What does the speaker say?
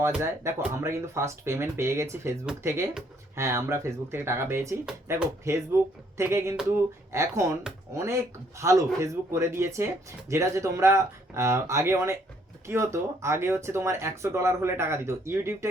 যায়। দেখো, আমরা কিন্তু ফার্স্ট পেমেন্ট পেয়ে গেছি ফেসবুক থেকে। হ্যাঁ, আমরা ফেসবুক থেকে টাকা পেয়েছি। দেখো, ফেসবুক থেকে কিন্তু এখন অনেক ভালো ফেসবুক করে দিয়েছে, যেটা হচ্ছে তোমরা আগে অনেক কি হতো, আগে হচ্ছে তোমার $100 হলে টাকা দিত। ইউটিউবটা।